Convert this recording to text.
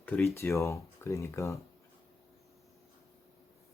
들어있지요. 그러니까.